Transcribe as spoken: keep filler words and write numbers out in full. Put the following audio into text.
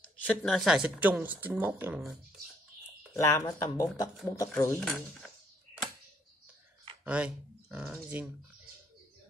Xích nó xài xích chung, xích chín mốt nha mọi người. Làm nó tầm bốn tấc, bốn tấc rưỡi gì. Đây, đó, zin.